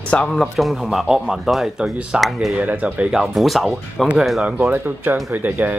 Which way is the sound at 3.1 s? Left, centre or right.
Centre.